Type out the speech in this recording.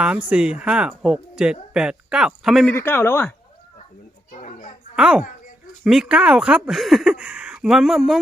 3 4 5 6 7 8 9ทำไมมีไป9แล้วอ่ะ เอ้า มี9ครับ วันเมื่อ